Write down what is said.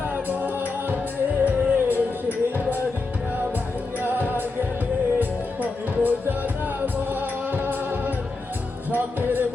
সেই বাড়িটা ভাঙ্গা গেলে হইব যাযাবর। শখের।